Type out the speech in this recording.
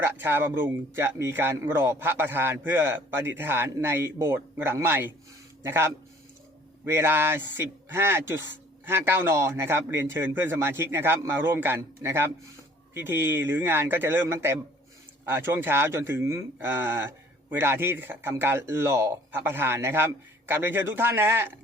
ประชาบำรุงจะมีการหล่อพระประธานเพื่อประดิษฐานในโบสถ์หลังใหม่ นะครับ เวลา 15.59 น.นะครับ เรียนเชิญเพื่อนสมาชิกนะครับ มาร่วมกันนะครับ พิธีหรืองานก็จะเริ่มตั้งแต่ ช่วงเช้าจนถึง เวลาที่ทำการหล่อพระประธานนะครับกราบเรียนเชิญทุกท่านนะฮะ